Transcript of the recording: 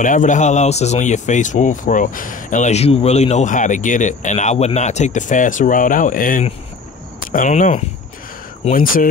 Whatever the hell else is on your face for real, unless you really know how to get it. And I would not take the fast route out. And I don't know. Winter.